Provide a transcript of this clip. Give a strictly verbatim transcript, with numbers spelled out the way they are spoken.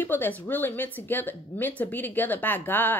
People that's really meant together, meant to be together by God.